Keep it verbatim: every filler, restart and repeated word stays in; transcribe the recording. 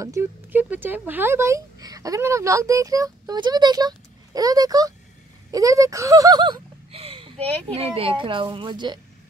Cute cute बच्चा है। हाय भाई, अगर मेरा व्लॉग देख रहे हो तो मुझे भी देख लो। इधर देखो, इधर देखो। देख नहीं देख रहा हूँ मुझे।